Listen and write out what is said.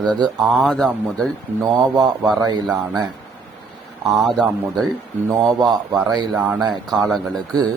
அதாவது ஆதாம் முதல் நோவா வரையிலான, ஆதாம் முதல் நோவா வரையிலான காலங்களுக்கு.